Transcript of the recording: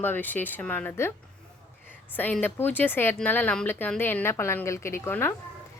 விசேஷமானது. ஸோ இந்த பூஜை செய்கிறதுனால நம்மளுக்கு வந்து என்ன பலன்கள் கிடைக்கும்னா,